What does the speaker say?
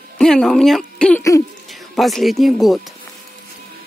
И она у меня последний год.